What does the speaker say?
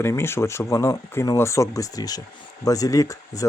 Перемішувати, щоб воно кинуло сок швидше. Базилік.